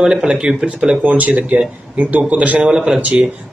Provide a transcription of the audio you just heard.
वाले फलक के विपरीत फलक कौन सी संख्या है? 2 को दर्शाने वाला फलक चाहिए।